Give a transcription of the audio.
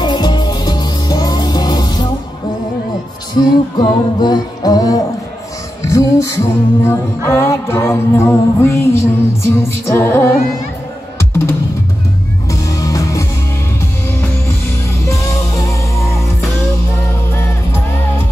Nowhere left to go but up. You should know I got no reason to stop.